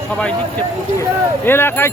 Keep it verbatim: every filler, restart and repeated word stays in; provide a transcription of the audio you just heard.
সবাই নিক্ষেপ করছে এলাকায়।